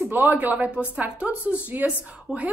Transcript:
Blog, ela vai postar todos os dias o